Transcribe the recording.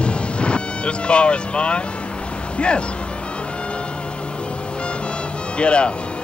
This car is mine? Yes. Get out.